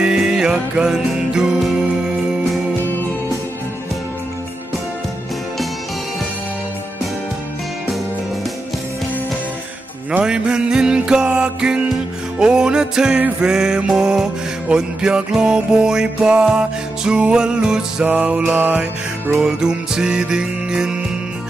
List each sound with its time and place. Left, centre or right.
0.0 s music: centre
2.8 s music: left
10.2 s music: centre
18.0 s music: right
19.4 s music: centre